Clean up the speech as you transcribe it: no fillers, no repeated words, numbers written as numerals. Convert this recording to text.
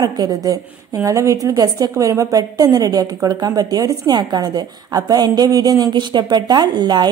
മറക്കരുത്. നിങ്ങളുടെ വീട്ടിൽ ഗസ്റ്റൊക്കെ വരുമ്പോൾ പെട്ടെന്ന് റെഡിയാക്കി കൊടുക്കാൻ പറ്റിയ ഒരു സ്നാക്കാണിത്. അപ്പോൾ എന്റെ വീഡിയോ നിങ്ങൾക്ക് ഇഷ്ടപ്പെട്ടാൽ ലൈക്ക്.